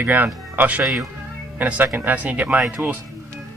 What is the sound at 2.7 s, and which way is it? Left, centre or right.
Speech, right.